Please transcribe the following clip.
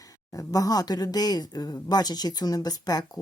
Багато людей, бачачи цю небезпеку,